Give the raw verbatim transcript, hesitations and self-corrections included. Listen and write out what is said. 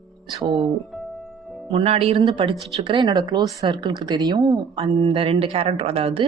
So முன்னாடி இருந்து படிச்சுட்ருக்கிற என்னோடய க்ளோஸ் சர்க்கிளுக்கு தெரியும் அந்த ரெண்டு கேரக்டர், அதாவது.